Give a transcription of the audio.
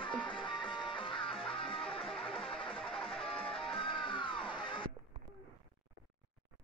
(no speech)